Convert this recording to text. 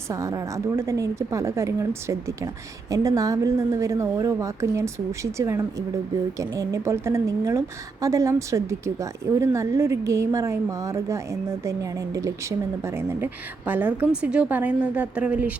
സാറാണ്. അതുകൊണ്ട് തന്നെ എനിക്ക് പല കാര്യങ്ങളും ശ്രദ്ധിക്കണം. എന്റെ നാവിൽ നിന്ന് വരുന്ന ഓരോ വാക്കും ഞാൻ സൂക്ഷിച്ച് വേണം ഇവിടെ ഉപയോഗിക്കാൻ. എന്നെപ്പോലെ തന്നെ നിങ്ങളും അതെല്ലാം ശ്രദ്ധിക്കുക. ഒരു നല്ലൊരു ഗെയിമറായി മാറുക എന്നത് തന്നെയാണ് എന്റെ ലക്ഷ്യമെന്ന് പറയുന്നുണ്ട്. പലർക്കും സിജോ പറയുന്നത് അത്ര വലിയ